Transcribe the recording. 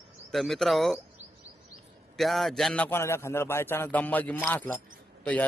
तर मित्रांनो, त्या ज्यांना कोणाला एखाद्याला बाय चान्स दम्मा गिम्मा असला तर या.